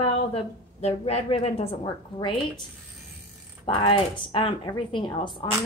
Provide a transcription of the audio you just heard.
Well, the red ribbon doesn't work great, but everything else on